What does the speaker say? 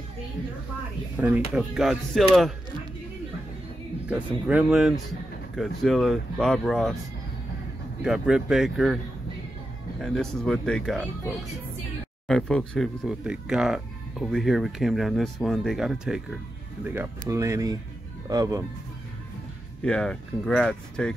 Plenty of Godzilla. Got some Gremlins, Godzilla, Bob Ross. Got Britt Baker. And this is what they got, folks. All right, folks, here's what they got. Over here, we came down this one. They got a Taker, and they got plenty of them. Yeah, congrats, Taker.